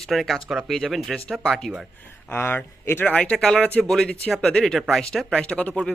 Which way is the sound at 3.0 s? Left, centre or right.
Left.